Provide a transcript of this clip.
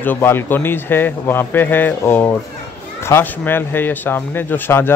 जो बालकोनीज है वहाँ पे है। और खास महल है ये सामने जो शाहजहां।